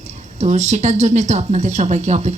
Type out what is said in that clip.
তো সেটার জন্য তো আপনাদের সবাইকে অপেক্ষা।